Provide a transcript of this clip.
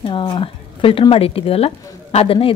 Filter ಮಾಡಿ ಇಟ್ಟಿದ್ದೀವಲ್ಲ ಅದನ್ನು.